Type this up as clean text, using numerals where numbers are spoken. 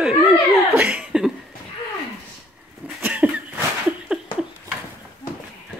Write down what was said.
Gosh. Okay.